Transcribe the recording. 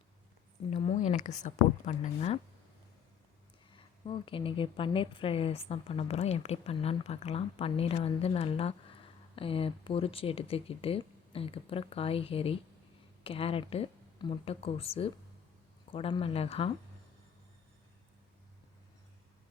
இன்னமும் எனக்கு சப்போர்ட் பண்ணுங்கள். ஓகே, இன்றைக்கி பன்னீர் ஃப்ரைட் ரைஸ் தான் பண்ண போகிறோம். எப்படி பண்ணலான்னு பார்க்கலாம். பன்னீரை வந்து நல்லா பொரித்து எடுத்துக்கிட்டு, அதுக்கப்புறம் காய்கறி, கேரட்டு, முட்டைக்கோஸு, குடமிளகா.